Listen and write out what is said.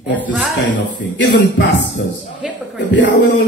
of this kind of thing. Even pastors. Hypocrite.